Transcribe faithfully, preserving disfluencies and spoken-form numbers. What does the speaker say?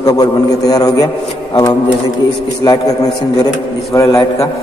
का बोर्ड बन के तैयार हो गया। अब हम जैसे कि इस इस लाइट का कनेक्शन जोड़े, इस वाले लाइट का।